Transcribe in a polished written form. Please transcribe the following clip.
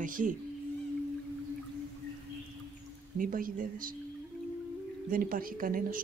Μην παγιδεύεσαι. Δεν υπάρχει κανένας.